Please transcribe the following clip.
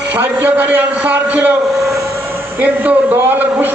সাহায্যকারী আনসার ছিল, কিন্তু দল।